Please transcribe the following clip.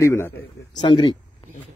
बनाते हैं, संगरी।